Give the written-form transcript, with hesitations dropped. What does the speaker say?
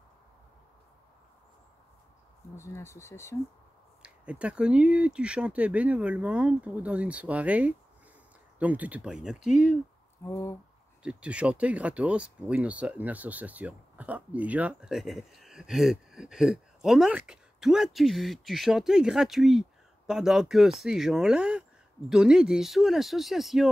Dans une association. Elle t'a connu, tu chantais bénévolement dans une soirée, donc tu n'étais pas inactive. Oh. Tu chantais gratos pour une association. Ah, déjà. Remarque, toi, tu chantais gratuit, pendant que ces gens-là donnaient des sous à l'association.